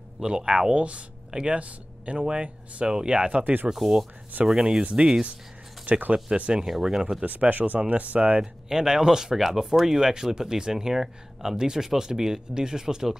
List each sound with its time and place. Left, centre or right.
0.5 s speech: right
2.4 s speech: right
2.9 s speech: right
3.7 s speech: centre
5.9 s speech: right
6.5 s speech: centre
7.2 s speech: right
8.4 s speech: centre